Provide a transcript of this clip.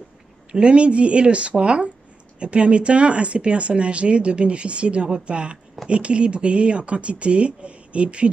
Le midi et le soir, permettant à ces personnes âgées de bénéficier d'un repas équilibré en quantité et puis.